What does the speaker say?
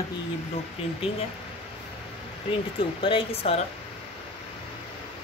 ये block printing है, print के ऊपर है ये सारा।